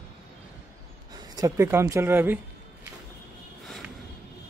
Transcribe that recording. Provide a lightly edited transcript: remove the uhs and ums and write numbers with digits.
छत पे काम चल रहा है अभी।